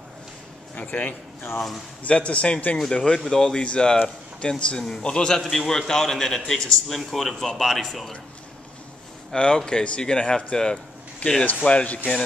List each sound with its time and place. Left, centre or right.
0.7 s a man's voice: left; by 8.1 s centre
9.3 s a man's voice: centre
11.2 s a man's voice: left